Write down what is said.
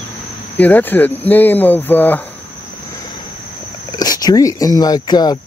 Yeah, that's the name of a street in like